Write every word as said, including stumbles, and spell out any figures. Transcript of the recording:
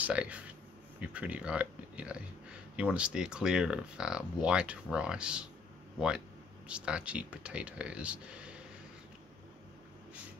Safe. You're pretty right. You know, you want to steer clear of uh, white rice, white starchy potatoes.